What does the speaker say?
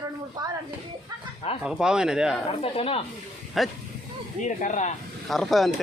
ఒక పాము అయినదే. కర్ర. కర్ర అంతే.